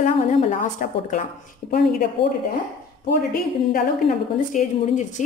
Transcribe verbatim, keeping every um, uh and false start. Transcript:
எல்லாம் வந்து நம்ம லாஸ்ட்டாக போட்டுக்கலாம். இப்போ இதை போட்டுட்டேன். போட்டுட்டு இப்போ இந்த அளவுக்கு நம்மளுக்கு வந்து ஸ்டேஜ் முடிஞ்சிருச்சு.